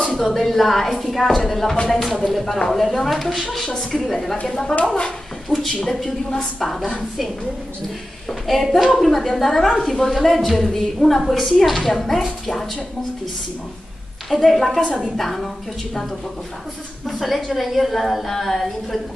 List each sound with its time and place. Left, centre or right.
0.1 s a woman's voice: centre
8.3 s a woman's voice: centre
14.3 s a woman's voice: centre